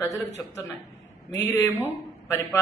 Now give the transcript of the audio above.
ప్రజలకు చెప్తున్నాయి. మీరేమో పరిపాలన.